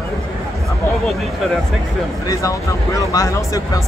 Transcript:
Tá bom. Qual golzinho de diferença? Tem que ser, mano. 3-1 tranquilo, mas não sei o que pensar.